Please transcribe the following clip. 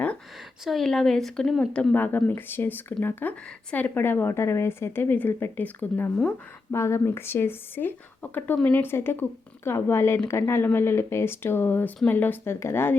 So ఇలా వేసుకుని మొత్తం బాగా మిక్స్ చేసుకున్నాక సరిపడా వాటర్ వేసి అయితే విజిల్ పెట్టేసుకుందాము. బాగా మిక్స్ చేసి ఒక 2 మినిట్స్ అయితే కుక్ అవ్వాలి, ఎందుకంటే అల్లం వెల్లుల్లి పేస్ట్ స్మెల్ వస్తుంది కదా, అది.